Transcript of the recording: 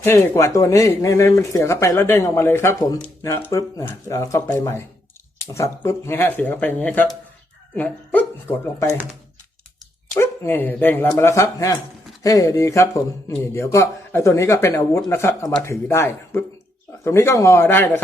เท่กว่าตัวนี้อีกในมันเสียบเข้าไปแล้วเด้งออกมาเลยครับ ผมนะปึ๊บนะเราเข้าไปใหม่ นะครับปึ๊บนี่ฮะเสียบเข้าไปอย่างนี้ครับ นะปึ๊บกดลงไป ปึ๊บนี่เด้งแล้วมาแล้วครับฮะเท่ดีครับผมนี่เดี๋ยวก็ไอ้ตัวนี้ก็เป็นอาวุธนะครับเอามาถือได้ปึ๊บตรงนี้ก็งอได้นะครับ